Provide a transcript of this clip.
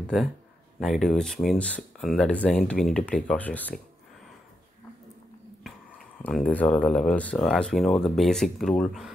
The negative, which means, and that is the hint, we need to play cautiously. And these are the levels. So as we know, the basic rule.